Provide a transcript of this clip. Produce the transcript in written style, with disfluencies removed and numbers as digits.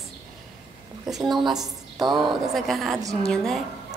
Porque senão nasce todas agarradinhas, né?